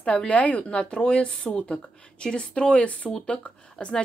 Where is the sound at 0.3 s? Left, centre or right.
Left.